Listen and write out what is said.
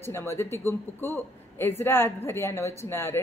వచ్చిన మొదటి గుంపుకు, ఎజ్రా ఆధ్వర్యాన వచ్చిన.